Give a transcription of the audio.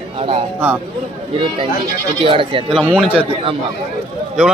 ஆ. 25 குட்டியோட சேர்த்து. இதில் மூணு சேர்த்து. ஆமாம். எவ்வளோ?